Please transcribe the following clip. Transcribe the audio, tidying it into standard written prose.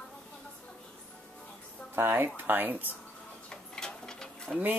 5 pints of